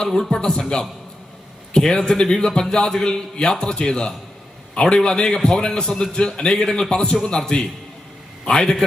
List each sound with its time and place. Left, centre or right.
0.0 s speech: centre
1.7 s a man's voice: left